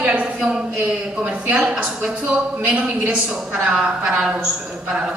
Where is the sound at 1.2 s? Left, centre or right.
Centre.